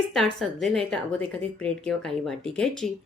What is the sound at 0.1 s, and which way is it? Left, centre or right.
Speech, centre.